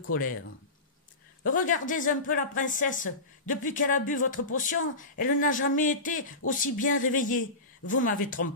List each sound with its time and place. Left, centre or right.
0.0 s speech: left
1.4 s speech: left